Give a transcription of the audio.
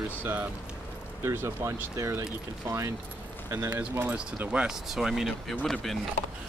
There's a bunch there that you can find, and then as well as to the west. So I mean, it would have been